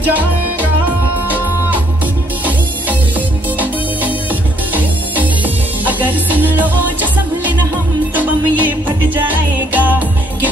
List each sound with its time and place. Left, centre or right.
0.1 s music: right
5.9 s music: right